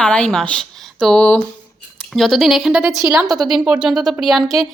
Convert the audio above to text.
2.5 মাস। তো যতদিন এখানটাতে ছিলাম ততদিন পর্যন্ত তো প্রিয়ানকে